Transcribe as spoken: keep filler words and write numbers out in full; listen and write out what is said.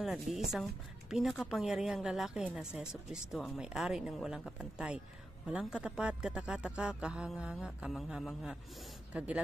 Nag-iisang pinakapangyarihang lalaki na si Jesu Kristo ang may-ari ng walang kapantay, walang katapat, katakataka, kahanga-hanga, kamangha-mangha, kagila.